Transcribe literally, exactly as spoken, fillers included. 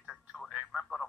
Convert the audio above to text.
To a member of